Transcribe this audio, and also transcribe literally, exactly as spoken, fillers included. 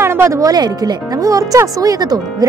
കാണുമ്പോൾ അതുപോലെ ആയിരിക്കും അല്ലേ, നമുക്ക് കുറച്ച് അസൂയൊക്കെ തോന്നും.